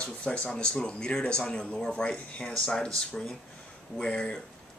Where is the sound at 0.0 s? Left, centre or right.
Left.